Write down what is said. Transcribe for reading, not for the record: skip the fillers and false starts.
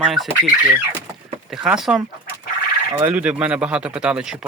Займаюся тільки Техасом, але люди в мене багато питали, чи